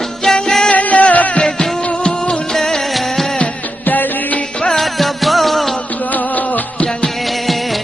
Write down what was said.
Jange lebih gule daripado bogo, jange.